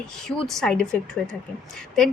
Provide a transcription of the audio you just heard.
Huge side effect হয়ে থাকে। দেন।